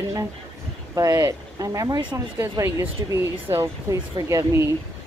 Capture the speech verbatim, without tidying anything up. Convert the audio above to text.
But my memory's not as good as what it used to be, so please forgive me.